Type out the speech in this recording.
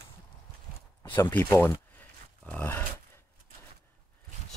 Some people in